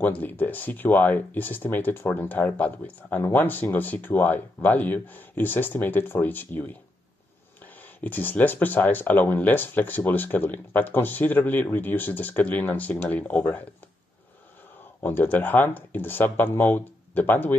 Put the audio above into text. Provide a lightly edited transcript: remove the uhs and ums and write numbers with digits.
Consequently, the CQI is estimated for the entire bandwidth, and one single CQI value is estimated for each UE. It is less precise, allowing less flexible scheduling, but considerably reduces the scheduling and signaling overhead. On the other hand, in the subband mode, the bandwidth